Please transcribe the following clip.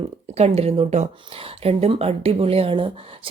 കണ്ടിരുന്നു കേട്ടോ. രണ്ടും അടിപൊളിയാണ്.